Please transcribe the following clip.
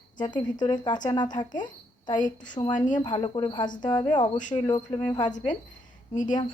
যাতে ভিতরে কাঁচা না থাকে। তাই একটু সময় নিয়ে ভালো করে ভাজতে হবে। অবশ্যই লো ফ্লেমে ভাজবেন, মিডিয়াম।